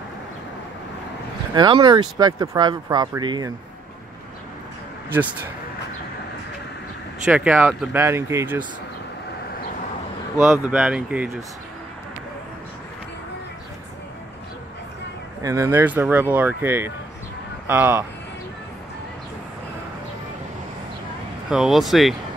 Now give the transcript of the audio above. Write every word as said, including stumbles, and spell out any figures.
And I'm gonna respect the private property and just check out the batting cages. Love the batting cages. And then there's the Rebel Arcade. Ah. So we'll see.